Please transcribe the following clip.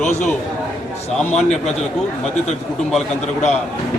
రోజు సామాన్య ప్రజలకు, మధ్యతరగతి కుటుంబాలకందరూ కూడా.